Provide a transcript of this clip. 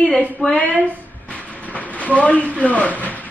Y después coliflor.